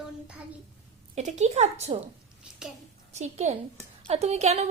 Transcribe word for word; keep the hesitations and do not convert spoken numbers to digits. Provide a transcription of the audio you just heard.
থালি। এটা কি খাচ্ছ? চিকেন। চিকেন। আর তুমি কেন?